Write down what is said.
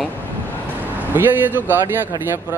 भैया ये जो गाड़ियाँ खड़ी हैं।